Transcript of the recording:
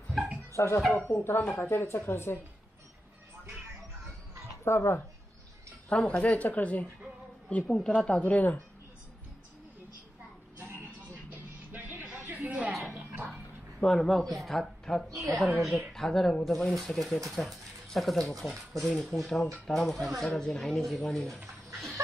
ꯆꯥꯛ ꯆꯥꯊꯣꯛꯑ ꯄꯨꯡ 10:30 ꯑꯗꯨꯋꯥꯏꯗ ꯆꯠꯈ꯭ꯔꯁꯦ꯫ ꯇꯥꯕ꯭ꯔꯥ? 10:30 ꯑꯗꯨꯋꯥꯏꯗ ꯆꯠꯈ꯭ꯔꯁꯦ꯫ ꯍꯧꯖꯤꯛ ꯄꯨꯡ 10 ꯇꯥꯗꯣꯔꯦꯅ꯫ ꯃꯥꯅ ꯃꯥ ꯈꯨꯠꯁꯨ ꯊꯥꯗꯔꯛꯎꯗꯕ ꯑꯩꯅ ꯁꯦꯀ꯭ꯔꯦꯇꯔꯤꯌꯦꯠꯇ ꯆꯠꯀꯗꯕꯀꯣ꯫ ꯑꯗꯨꯏꯅꯤ ꯄꯨꯡ 10:30ꯗ ꯆꯠꯂꯁꯦꯅ ꯍꯥꯏꯅꯩꯁꯦ ꯏꯕꯥꯅꯤꯅ꯫